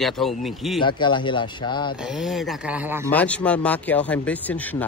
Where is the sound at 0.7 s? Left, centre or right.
Centre.